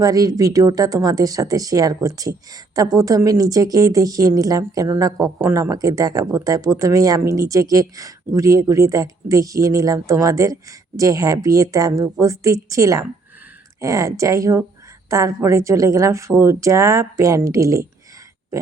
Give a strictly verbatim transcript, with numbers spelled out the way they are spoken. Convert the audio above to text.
বাড়ির ভিডিওটা তোমাদের সাথে শেয়ার করছি। তা প্রথমে নিজেকেই দেখিয়ে নিলাম, কেননা কখন আমাকে দেখাবো, তাই প্রথমেই আমি নিজেকে ঘুরিয়ে ঘুরিয়ে দেখিয়ে নিলাম তোমাদের যে হ্যাঁ, বিয়েতে আমি উপস্থিত ছিলাম। হ্যাঁ, যাই হোক, তারপরে চলে গেলাম সোজা প্যান্ডেলে।